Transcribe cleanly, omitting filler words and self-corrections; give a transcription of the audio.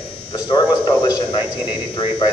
The story was published in 1983 by